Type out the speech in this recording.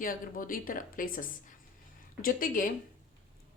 ಆಗಿರ್ಬೋದು, ಈ ಥರ ಪ್ಲೇಸಸ್ ಜೊತೆಗೆ.